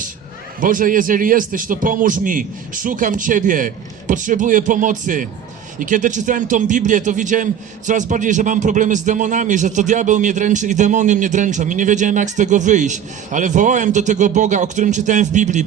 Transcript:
Boże, jeżeli jesteś, to pomóż mi. Szukam Ciebie. Potrzebuję pomocy. I kiedy czytałem tą Biblię, to widziałem coraz bardziej, że mam problemy z demonami, że to diabeł mnie dręczy i demony mnie dręczą. I nie wiedziałem, jak z tego wyjść. Ale wołałem do tego Boga, o którym czytałem w Biblii.